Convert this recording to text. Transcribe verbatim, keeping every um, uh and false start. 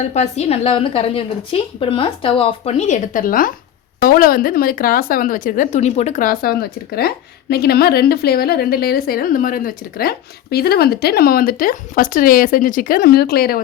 பாசியும் நல்லா வந்து கரைஞ்சி வந்துருச்சு. இப்போ நம்ம ஸ்டவ் ஆஃப் பண்ணி இதை எடுத்துடலாம். பவுலை வந்து இந்த மாதிரி கிராஸாக வந்து வச்சுருக்கிறேன். துணி போட்டு கிராஸாக வந்து வச்சுருக்கிறேன். இன்றைக்கி நம்ம ரெண்டு ஃப்ளேவரில் ரெண்டு லேயர் செய்யலாம் இந்த மாதிரி வந்து வச்சுருக்கிறேன். இப்போ இதில் வந்துட்டு நம்ம வந்துட்டு ஃபஸ்ட்டு லேயர் செஞ்சு வச்சுக்க அந்த மில்க் லேயரை.